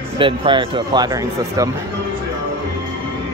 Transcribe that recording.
Been prior to a plattering system.